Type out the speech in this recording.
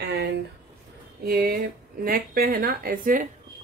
And ये नेक पे है ना ऐसे।